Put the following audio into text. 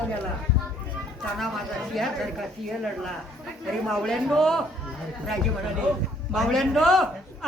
गेला. ताना माझा सिंहासारखा सिंह लढला. अरे मावळ्यांनो, राजे म्हणाले, मावळ्यांनो.